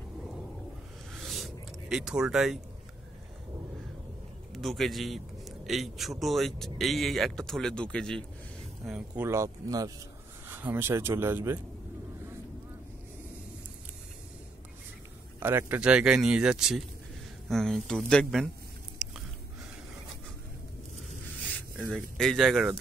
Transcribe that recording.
এই থোলটাই 2 কেজি, এই ছোট এই একটা থলে 2 কেজি কুল আপনার হামেশাই চলে আসবে। আর একটা জায়গায় নিয়ে যাচ্ছি, একটু দেখবেন এই জায়গাটা।